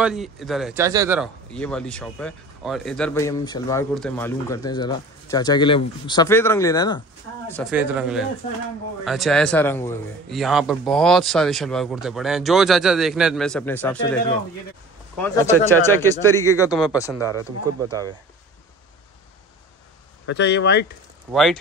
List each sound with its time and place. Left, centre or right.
0.0 s a man's voice: centre
20.2 s speech: left
21.3 s a man's voice: centre